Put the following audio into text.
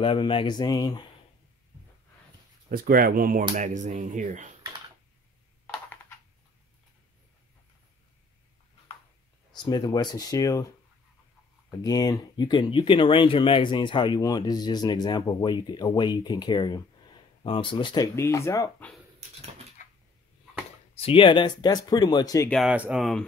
11 magazine. Let's grab one more magazine here. Smith & Wesson Shield. Again, you can arrange your magazines how you want. This is just an example of a way you can carry them. So let's take these out. So yeah, that's pretty much it, guys.